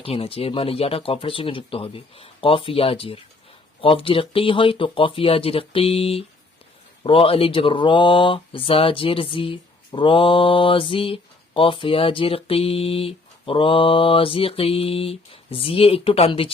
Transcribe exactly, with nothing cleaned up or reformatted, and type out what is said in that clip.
সাকিন আছে, এর মানে ইয়াটা কফের সঙ্গে যুক্ত হবে। কফ ইয়া জের, কফ জের কি হয়, তো কফ ইয়া জের কি, র আলিফ জবর র, জা জের জি, র জি, কফ ইয়া জের কি, র জি কি। জিয়ে একটু টান দিচ্ছি।